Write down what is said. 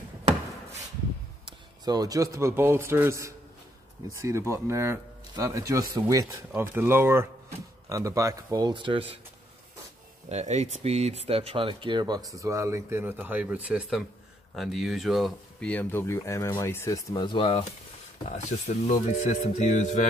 So adjustable bolsters, you can see the button there, that adjusts the width of the lower and the back bolsters. 8-speed Steptronic gearbox as well, linked in with the hybrid system and the usual BMW MMI system as well. It's just a lovely system to use,